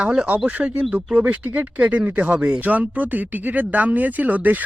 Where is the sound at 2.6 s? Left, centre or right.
Right.